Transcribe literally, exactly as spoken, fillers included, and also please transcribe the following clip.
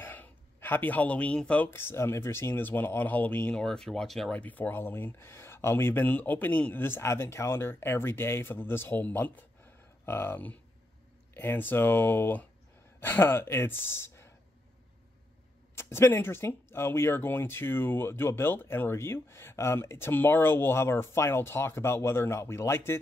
Happy Halloween, folks. Um, if you're seeing this one on Halloween or if you're watching it right before Halloween. Um, we've been opening this advent calendar every day for this whole month. Um, and so it's, it's been interesting. Uh, we are going to do a build and review. Um, tomorrow we'll have our final talk about whether or not we liked it.